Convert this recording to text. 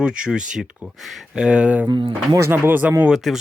Сітку. Можна було замовити вже.